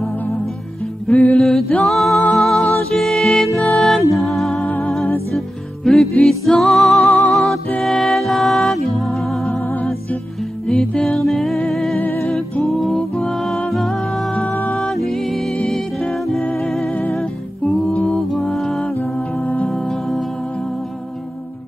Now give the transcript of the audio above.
Plus le danger menace, plus puissante est la grâce. L'Éternel pourvoira, l'Éternel pourvoira.